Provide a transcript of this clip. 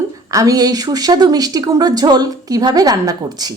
আমি এই সুস্বাদু মিষ্টি কুমড়োর ঝোল কিভাবে রান্না করছি।